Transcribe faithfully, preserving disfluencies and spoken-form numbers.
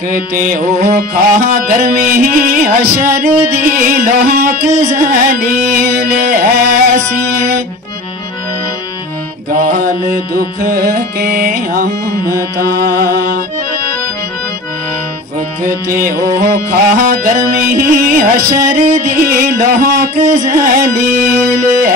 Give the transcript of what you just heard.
वक्त औखा गर्मी हशर दी लोक जलील ऐसी गाल दुख के आमता। वक्त औखा गर्मी हशर दी लोक जलील।